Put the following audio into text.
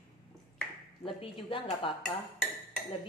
Lebih juga nggak apa-apa. Lebih.